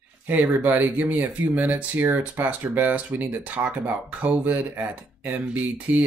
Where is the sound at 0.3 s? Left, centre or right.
Right.